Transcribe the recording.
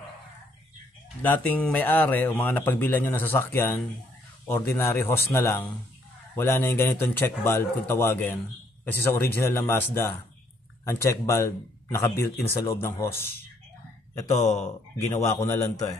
Dating may-ari o mga napagbilan nyo na sasakyan, ordinary hose na lang, wala na yung ganitong check valve kung tawagin. Kasi sa original na Mazda, ang check valve naka-built-in sa loob ng hose. Ito, ginawa ko na lang to eh.